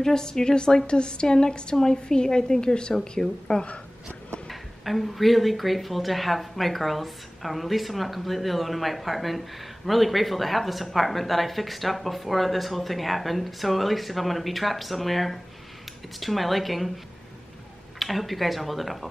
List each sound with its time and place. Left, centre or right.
0.0 s a woman's voice: centre
4.5 s speech: centre
17.9 s speech: centre